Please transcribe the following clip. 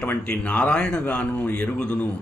నారాయణగాను ఎరుగుదును.